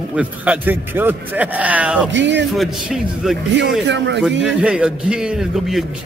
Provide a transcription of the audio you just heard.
It's about to go down. Again? For Jesus again. He on camera again? But hey, again, it's gonna be again.